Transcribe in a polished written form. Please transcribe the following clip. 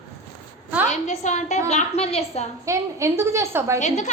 ఆ? ఏం చేస్తావు అంటే బ్లాక్ మెయిల్ చేస్తా. ఎందుకు చేస్తావు బయట? ఎందుకు?